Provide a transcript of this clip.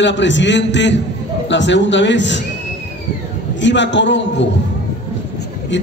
Era presidente la segunda vez, iba a Corongo y